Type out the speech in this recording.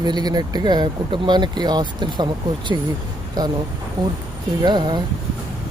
వెలిగినట్టుగా కుటుంబానికి ఆస్తులు సమకూర్చి తాను పూర్తిగా.